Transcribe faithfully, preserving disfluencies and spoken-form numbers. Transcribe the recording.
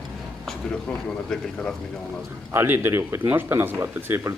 чотирьох років вона декілька разів міняла назву. А лідерів хоч можете назвати цієї політичної?